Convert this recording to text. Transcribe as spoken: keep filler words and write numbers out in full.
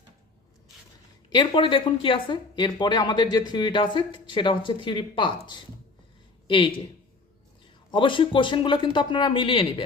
এরপরে দেখুন কি আছে। এরপরে আমাদের যে থিওরিটা আছে সেটা হচ্ছে থিওরি পাঁচ। এই যে অবশ্যই কোশ্চেনগুলো কিন্তু আপনারা মিলিয়ে নেবেন।